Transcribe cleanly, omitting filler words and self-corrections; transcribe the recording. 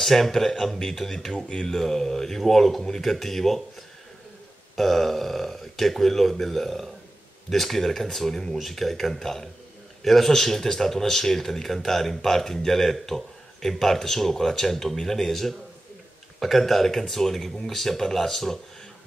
Sempre ambito di più il ruolo comunicativo, che è quello del scrivere canzoni, musica e cantare. E la sua scelta è stata una scelta di cantare in parte in dialetto e in parte solo con l'accento milanese, ma cantare canzoni che comunque sia parlassero.